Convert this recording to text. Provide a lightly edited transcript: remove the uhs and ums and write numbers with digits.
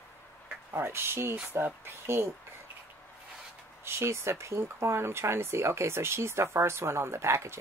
All right, she's the pink. She's the pink one. I'm trying to see. Okay, so she's the first one on the packaging.